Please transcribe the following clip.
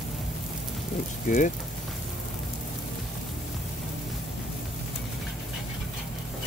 Looks good.